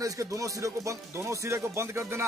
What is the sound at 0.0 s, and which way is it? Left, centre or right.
Speech, right.